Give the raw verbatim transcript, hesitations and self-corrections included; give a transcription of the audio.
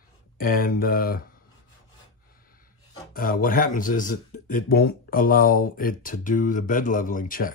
And uh, uh, what happens is it, it won't allow it to do the bed leveling check.